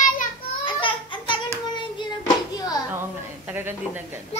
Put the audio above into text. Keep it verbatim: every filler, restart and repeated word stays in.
Ang, tag- ang tagal mo na hindi nag-video ah. Oo nga eh. Tagal kang din nag ano.